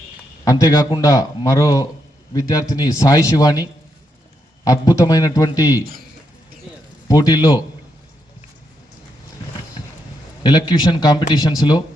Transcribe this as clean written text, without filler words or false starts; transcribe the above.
అంతేకాకుండా మరో విద్యార్థిని సాయి శివాని అద్భుతమైనటువంటి పోటీల్లో ఎలక్యూషన్ కాంపిటీషన్స్లో.